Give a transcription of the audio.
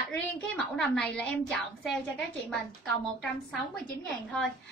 Riêng cái mẫu đầm này là em chọn sale cho các chị mình còn 169.000 thôi.